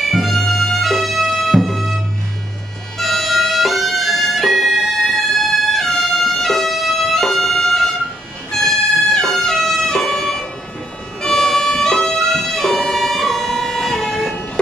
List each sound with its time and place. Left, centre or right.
0.0 s bagpipes: centre
3.0 s music: centre